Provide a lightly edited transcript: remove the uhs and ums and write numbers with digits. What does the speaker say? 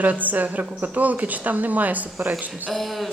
Це греко-католики, чи там немає суперечності?